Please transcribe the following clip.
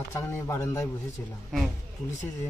বাচ্চাকে নিয়ে বারান্দায় বসেছিলাম। পুলিশে।